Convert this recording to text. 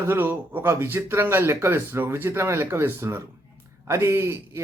ఒక విచిత్రంగా లెక్క వేస్తున్నారు, ఒక విచిత్రమైన లెక్క వేస్తున్నారు. అది.